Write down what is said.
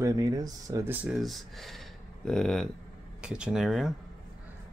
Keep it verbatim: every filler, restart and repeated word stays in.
Square meters. So this is the kitchen area.